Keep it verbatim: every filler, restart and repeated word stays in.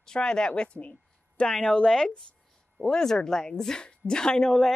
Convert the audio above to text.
Try that with me. Dino legs, lizard legs, dino legs.